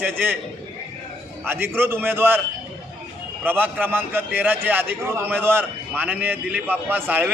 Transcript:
पक्षाचे अधिकृत उमेदवार, प्रभाग क्रमांक 13चे अधिकृत उमेदवार माननीय दिलीप आप्पा साळवे.